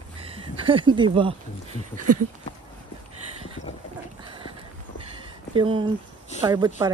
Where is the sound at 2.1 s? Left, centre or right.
Right.